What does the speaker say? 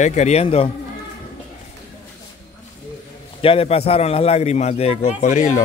Queriendo. Ya le pasaron las lágrimas de cocodrilo.